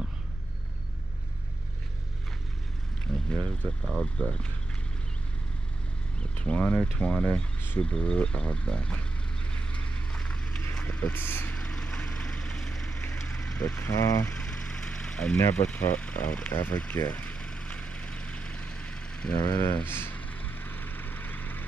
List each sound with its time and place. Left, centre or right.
3.1 s a sound: centre
3.4 s speech: centre
4.0 s speech: centre
6.4 s speech: left
9.7 s vehicle: left
10.8 s speech: left
11.5 s vehicle: centre
13.7 s speech: left
14.4 s vehicle: centre
15.5 s speech: left
17.0 s vehicle: left
19.5 s speech: left
19.9 s speech: left
20.2 s vehicle: left